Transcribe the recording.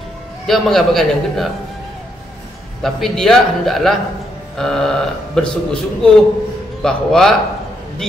Jangan mengabaikan yang genap. Tapi dia hendaklah bersungguh-sungguh bahwa.